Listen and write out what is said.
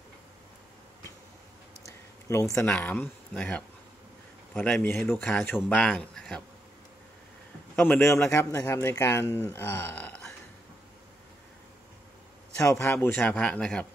ลงสนามนะครับ พอได้มีให้ลูกค้าชมบ้างนะครับ ก็เหมือนเดิมแล้วครับนะครับ ในการ เช่าพระบูชาพระนะครับ